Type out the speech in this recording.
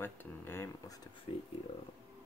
What the name of the video?